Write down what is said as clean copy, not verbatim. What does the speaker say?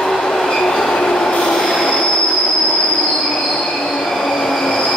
(no speech)